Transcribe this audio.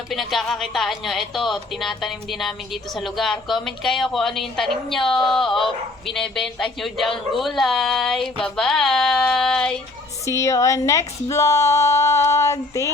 Pinagkakakitaan nyo, ito, tinatanim din namin dito sa lugar. Comment kayo kung ano yung tanim nyo o binebenta nyo diyang gulay. Bye-bye! See you on next vlog! Thank